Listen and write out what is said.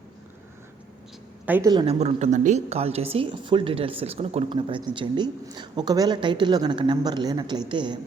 టైటిల్లో నెంబర్ ఉంటుందండి, కాల్ చేసి ఫుల్ డీటెయిల్స్ తెలుసుకుని కొనుక్కునే ప్రయత్నం చేయండి. ఒకవేళ టైటిల్లో కనుక నెంబర్ లేనట్లయితే.